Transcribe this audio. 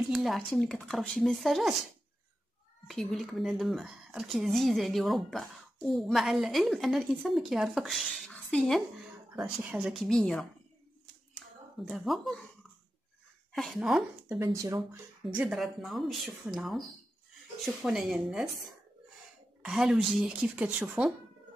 لله. عرفتي ملي كتقراو شي ميساجات كيقول لك بنادم راكي عزيزه عليه وربا، ومع العلم ان الإنسان ما كيعرفكش شخصيا، راه شي حاجة كبيرة. ودابا ها حنا دابا نديرو نجدراتنا باش شوفونا يا الناس. ها الوجيه كيف كتشوفوا.